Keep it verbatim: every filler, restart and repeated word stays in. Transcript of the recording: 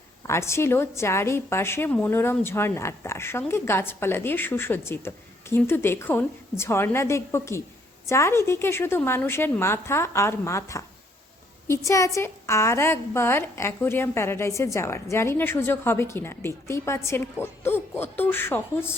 আর ছিল চারিপাশে মনোরম ঝর্ণা, আর তার সঙ্গে গাছপালা দিয়ে সুসজ্জিত। কিন্তু দেখুন, ঝর্ণা দেখব কি, চারিদিকে শুধু মানুষের মাথা আর মাথা। ইচ্ছা আছে আর একবার অ্যাকোরিয়াম প্যারাডাইসে যাওয়ার, জানি না সুযোগ হবে কিনা। দেখতেই পাচ্ছেন কত কত সহজ।